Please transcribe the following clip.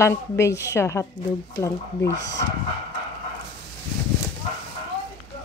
Plant-based siya, hotdog plant-based.